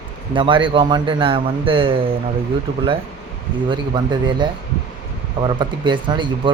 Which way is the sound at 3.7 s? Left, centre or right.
Centre.